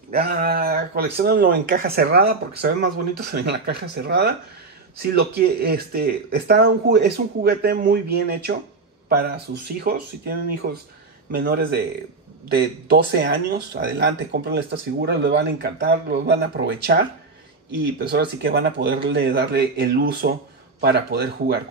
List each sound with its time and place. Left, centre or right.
0.1 s speech: right
18.0 s speech: right